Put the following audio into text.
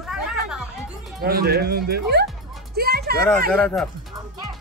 なんで？ Gara gara.